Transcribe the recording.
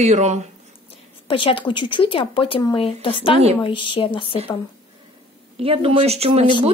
Сиром. Спочатку чуть-чуть, а потім ми достанемо і ще насипемо. Я думаю, що ми не